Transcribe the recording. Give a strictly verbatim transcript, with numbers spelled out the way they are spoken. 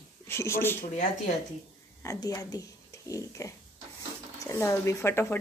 थोड़ी थोड़ी आधी आधी। आधी आधी, ठीक है। चलो अभी फटाफट।